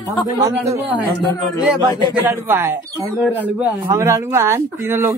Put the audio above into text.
हम दोनों रड़ुआ हैं। ये भाई के रड़ुआ है, हम लोग रड़ुआ हैं। हम रड़ुआ हैं तीनों लोग।